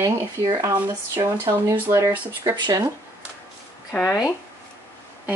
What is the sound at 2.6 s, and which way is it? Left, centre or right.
Speech, right.